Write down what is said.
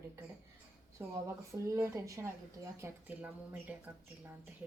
ಈ ಕಡೆ. ಸೊ ಆವಾಗ ಫುಲ್ ಟೆನ್ಷನ್ ಆಗಿತ್ತು, ಯಾಕೆ ಆಗ್ತಿಲ್ಲ, ಮೂಮೆಂಟ್ ಯಾಕೆ ಆಗ್ತಿಲ್ಲ ಅಂತ ಹೇಳಿ.